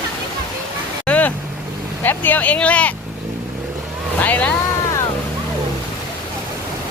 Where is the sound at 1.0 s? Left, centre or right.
Centre.